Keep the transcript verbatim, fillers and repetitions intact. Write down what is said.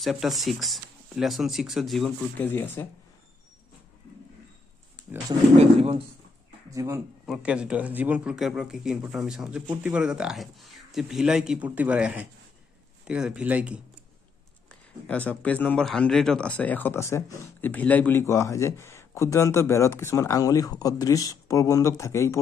Chapter six, lesson ছিক্সত জীৱন প্ৰক্ৰিয়া যি আছে, লেচন প্ৰক্ৰিয়া, জীৱন জীৱন প্ৰক্ৰিয়া যিটো আছে, জীৱন প্ৰক্ৰিয়াৰ পৰা কি কি ইম্পৰ্টেণ্ট আমি চাওঁ যে প্ৰতিবাৰে যাতে আহে, যে ভিলাই কি প্ৰতিবাৰে আহে, ঠিক আছে। ভিলাই কি? চাওক, পেজ নম্বৰ হাণ্ড্ৰেডত আছে, এশত আছে যে ভিলাই বুলি কোৱা হয় যে ক্ষুদ্ৰান্ত বেৰত কিছুমান আঙুলি সদৃশ প্ৰবন্ধক থাকে। এই।